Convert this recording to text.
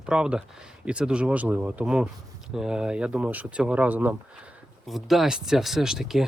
Правда, і це дуже важливо. Тому я думаю, що цього разу нам вдасться все ж таки.